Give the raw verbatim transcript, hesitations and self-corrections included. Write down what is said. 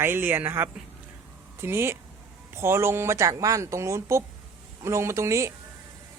เรียนนะครับ ทีนี้ พอลงมาจากบ้านตรงนู้นปุ๊บ ลงมาตรงนี้